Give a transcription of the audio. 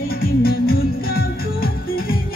Tim ngàn muôn ca khúc.